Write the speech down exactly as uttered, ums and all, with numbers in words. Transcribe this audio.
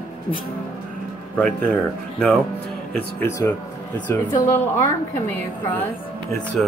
Right there. No, it's it's a it's a it's a little arm coming across. It's a.